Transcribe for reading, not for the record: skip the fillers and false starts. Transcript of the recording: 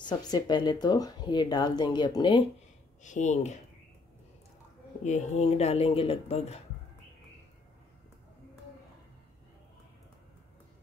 सबसे पहले तो ये डाल देंगे अपने हींग, ये हींग डालेंगे लगभग।